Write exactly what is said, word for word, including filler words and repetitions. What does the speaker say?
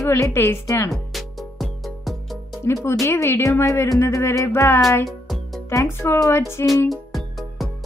അടിപൊളി ടേസ്റ്റാണ്. ഇനി പുതിയ വീഡിയോയുമായി വരുന്നത് വരെ by. Thanks for watching.